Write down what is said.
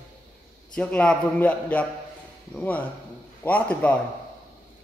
Chiếc la vương miện đẹp, đúng rồi, quá tuyệt vời.